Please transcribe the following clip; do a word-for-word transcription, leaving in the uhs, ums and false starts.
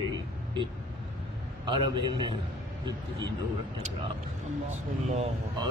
عرب میں۔